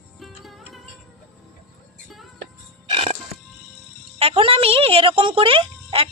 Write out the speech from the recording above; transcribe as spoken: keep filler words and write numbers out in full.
এখন আমি এরকম করে।